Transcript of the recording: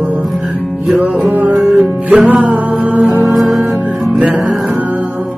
You're gone now.